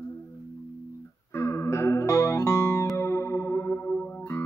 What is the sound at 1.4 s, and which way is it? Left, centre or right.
Music, left.